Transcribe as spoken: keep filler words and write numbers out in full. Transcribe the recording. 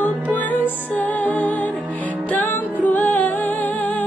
Pueden ser tan cruel.